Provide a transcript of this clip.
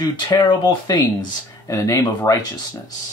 Do terrible things in the name of righteousness.